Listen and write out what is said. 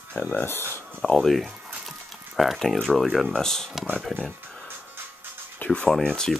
In this. All the acting is really good in this, in my opinion. Too funny, it's even.